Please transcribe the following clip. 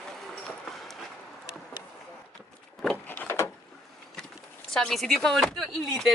O sea, mi sitio favorito literal.